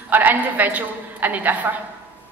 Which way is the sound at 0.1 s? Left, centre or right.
Right.